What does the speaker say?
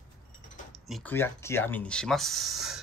肉焼き網にします。